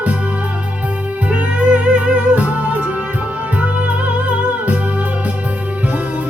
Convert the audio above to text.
그하지 마라.